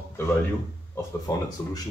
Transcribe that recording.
The value of the founded solution.